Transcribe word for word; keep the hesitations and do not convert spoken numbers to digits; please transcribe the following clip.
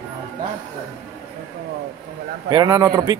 Bastante. Son como, como lámparas. Mira, nano, otro pico.